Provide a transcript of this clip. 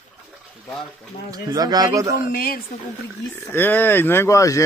Mas eles não querem comer, eles estão com preguiça. É, não é igual a gente.